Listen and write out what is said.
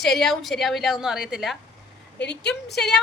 ശരിയാവും ശരിയാവില്ല എന്നൊന്നും അറിയത്തില്ല. എനിക്കും ശരിയാവും.